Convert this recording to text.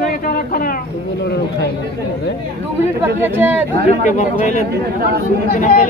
2 minute বাকি আছে।